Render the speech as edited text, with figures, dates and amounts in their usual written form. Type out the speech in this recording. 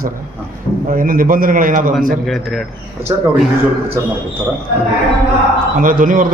Sir, ಏನೋ ನಿಬಂಧನೆಗಳು ಏನಾದ್ರು sir? ಹೇಳಿದ್ರಿ ಹೇಳ್ರಿ. ಪ್ರಚಾರಕ್ಕೆ ಅವ್ರು ಇಂಡಿವಿಜುವಲ್ ಪ್ರಚಾರ ಮಾಡ್ಕೊತಾರೆ. ಅಂದರೆ ಧ್ವನಿವರ್ಧಕ.